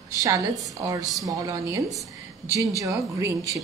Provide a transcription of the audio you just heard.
Shallots or small onions, ginger, green chili.